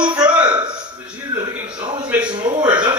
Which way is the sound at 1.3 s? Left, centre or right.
Centre.